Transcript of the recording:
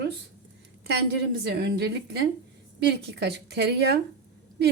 Tenceremize öncelikle 1-2 kaşık tereyağı,